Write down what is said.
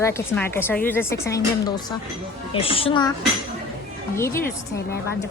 Merak etme arkadaşlar, %80 indirim de olsa ya şuna 700 TL bence.